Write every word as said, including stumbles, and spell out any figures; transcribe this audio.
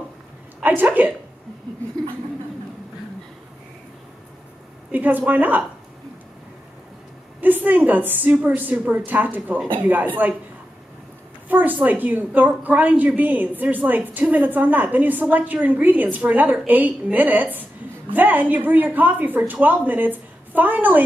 I took it. Because why not? This thing got super, super tactical, you guys. Like, first, like you go grind your beans. There's like two minutes on that. Then you select your ingredients for another eight minutes. Then you brew your coffee for twelve minutes. Finally,